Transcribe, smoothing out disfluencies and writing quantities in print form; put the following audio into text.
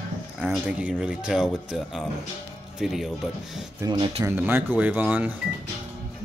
I don't think you can really tell with the video, but then when I turn the microwave on,